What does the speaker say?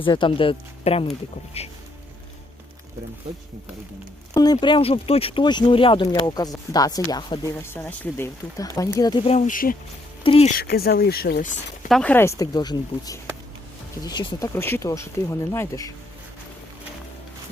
Там, де прямо йди, коротше. Прям точно перейдемо. Не прям, щоб точ-точ, ну рядом я указав. Да, це я ходила, все наслідив тут. Пані Нікіта, ти прямо ще трішки залишилось. Там хрестик должен бути. Я, чесно, так розчитував, що ти його не знайдеш.